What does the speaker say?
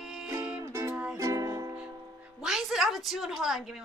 My hope. Why is it out of tune? Hold on, give me.